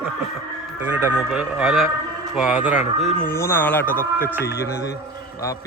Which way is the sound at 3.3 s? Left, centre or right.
Centre.